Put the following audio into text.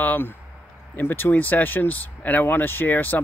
In between sessions, and I want to share something.